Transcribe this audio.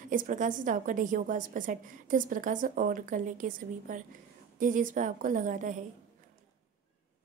इस प्रकार से तो आपका नहीं होगा उस पर सेट। तो इस प्रकार से ऑन कर लेंगे सभी पर जिस जिस पर आपको लगाना है।